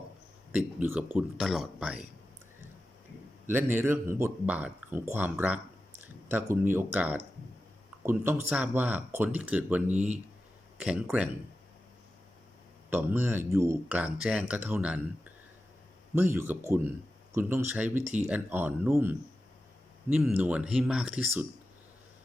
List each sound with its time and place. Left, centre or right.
0.5 s speech: centre
3.4 s speech: centre
12.9 s speech: centre